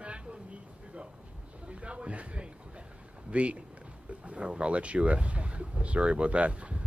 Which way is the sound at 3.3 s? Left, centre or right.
Right.